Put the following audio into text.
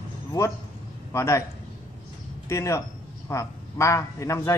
Vuốt và đẩy. Tiên lượng khoảng 3 đến 5 giây.